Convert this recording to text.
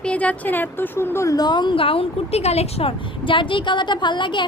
পেয়ে যাচ্ছেন এত সুন্দর long gown kurti collection. যার যেই কালারটা ভাল লাগে।